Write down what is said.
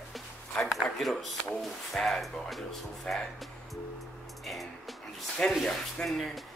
I get up so fast, bro. I get up so fast. And I'm just standing there. I'm standing there.